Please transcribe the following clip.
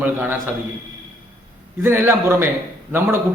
കാണാൻ സാധിക്കും. ഇതിനെല്ലാം പുറമെ നമ്മുടെ